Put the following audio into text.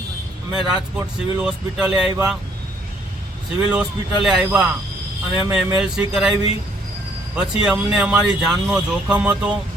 અમે રાજકોટ સિવિલ હોસ્પિટલે આવ્યા. સિવિલ હોસ્પિટલે આવ્યા અને અમે એમએલસી કરાવી. પછી અમને અમારી જાનનો જોખમ હતો.